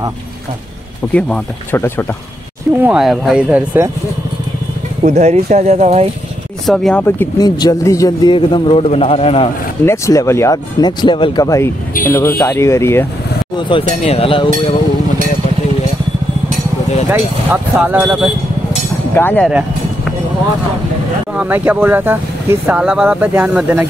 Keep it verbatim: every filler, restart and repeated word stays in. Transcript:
हाँ ओके, वहाँ पे छोटा छोटा। क्यों आया भाई इधर से, उधर ही से आ जाता भाई। सब यहाँ पे कितनी जल्दी जल्दी एकदम रोड बना रहा है ना, नेक्स्ट लेवल यार, नेक्स्ट लेवल का भाई इन लोगों की कारीगरी है। वो सोचता नहीं है साला, वो वो मतलब पढ़ते हुए गाइस। अब साला वाला पर कहाँ जा रहा है? हाँ मैं क्या बोल रहा था कि साला वाला पे ध्यान मत देना।